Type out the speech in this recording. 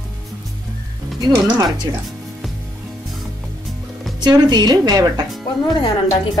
ഇതൊന്ന് മറിച്ചിടാം. ചെറുതീയിൽ വേവട്ടെ. ഒന്നുകൂടെ ഞാൻ ഉണ്ടാക്കി.